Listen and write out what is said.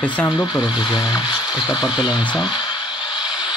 Empezando, pero pues ya esta parte la avanzado.